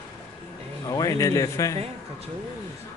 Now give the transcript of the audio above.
Ah ouais, un éléphant. Quelque chose.